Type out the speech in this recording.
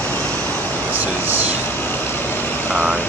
This is